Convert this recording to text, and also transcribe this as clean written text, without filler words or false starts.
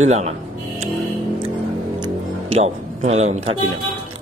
দিলা না, যাও, তোমার আমি থাকি না।